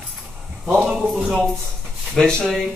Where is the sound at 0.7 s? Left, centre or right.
Right.